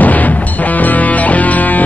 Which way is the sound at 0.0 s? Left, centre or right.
Left.